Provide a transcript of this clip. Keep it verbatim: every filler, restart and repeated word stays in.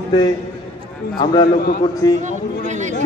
আমরা লক্ষ্য করছি।